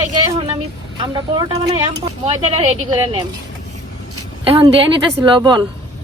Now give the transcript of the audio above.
এখন আমরা পরোটা বানাই, ময়দাটা রেডি করে নেম। এখন দিয়ে নিতেছি লবণ।